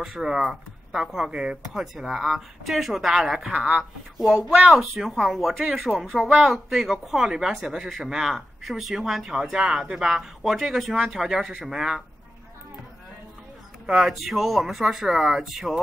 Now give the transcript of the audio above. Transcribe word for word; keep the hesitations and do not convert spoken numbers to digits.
是大括号给括起来啊。这时候大家来看啊，我 while 循环，我这个是我们说 while 这个括号里边写的是什么呀？是不是循环条件啊？对吧？我这个循环条件是什么呀？呃，求我们说是求。